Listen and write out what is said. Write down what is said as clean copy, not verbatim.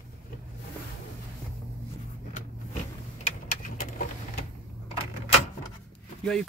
You got your